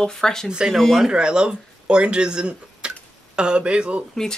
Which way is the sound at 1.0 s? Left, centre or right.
Centre.